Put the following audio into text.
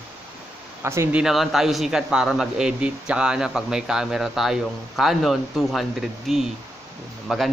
Kasi hindi naman tayo sikat para mag-edit, tsaka na pag may camera tayong Canon 200D. Maganda.